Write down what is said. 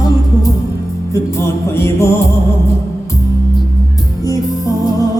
งทวง คึดฮอดข่อยบ่ อีพ่อ